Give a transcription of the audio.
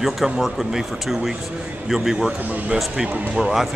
You'll come work with me for 2 weeks, you'll be working with the best people in the world. I think.